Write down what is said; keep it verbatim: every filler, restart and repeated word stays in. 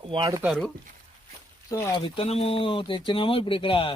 వాడతారు. సో ఆ విత్తనము తెచ్చినాము. ఇప్పుడు ఇక్కడ.